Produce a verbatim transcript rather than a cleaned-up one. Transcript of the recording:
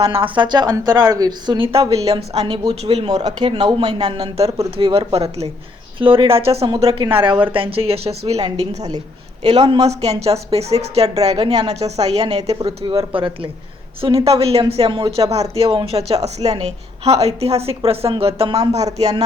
नासाच्या अंतराळवीर Sunita Williams आणि Butch Wilmore अखेर नऊ महिन्यांनंतर पृथ्वीवर परतले. फ्लोरिडाच्या समुद्रकिनाऱ्यावर त्यांचे यशस्वी लँडिंग झाले. एलॉन मस्क यांच्या स्पेसएक्सच्या ड्रॅगन यानाच्या साहाय्याने ते पृथ्वीवर परतले. सुनीता विल्यम्स या मूळच्या भारतीय वंशाच्या असल्याने हा ऐतिहासिक प्रसंग तमाम भारतीयांना.